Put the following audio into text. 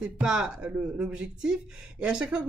C'est pas l'objectif. Et à chaque fois que